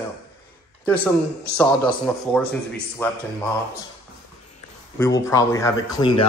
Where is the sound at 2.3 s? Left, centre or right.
Centre.